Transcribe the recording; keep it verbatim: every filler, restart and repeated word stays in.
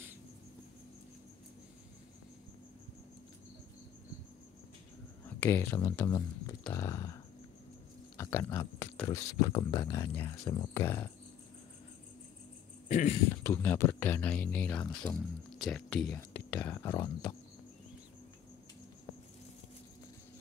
Oke teman-teman, kita akan update terus perkembangannya. Semoga bunga perdana ini langsung jadi ya, tidak rontok.